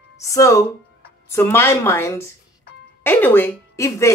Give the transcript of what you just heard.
So, to my mind, anyway, if they